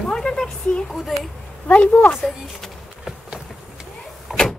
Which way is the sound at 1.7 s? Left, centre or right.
Left.